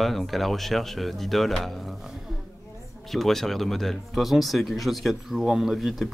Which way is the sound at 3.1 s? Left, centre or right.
Centre.